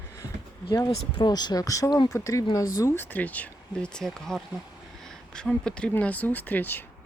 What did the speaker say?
Я вас прошу, якщо вам потрібна зустріч, дивіться, як гарно. Якщо вам потрібна зустріч,